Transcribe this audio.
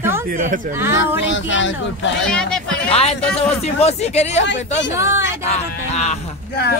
Entonces. Ah, ahora entiendo. Ah, entonces vos sí querías, pues entonces. No, es de otro tema.